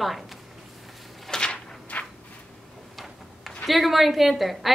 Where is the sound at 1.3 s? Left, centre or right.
Left.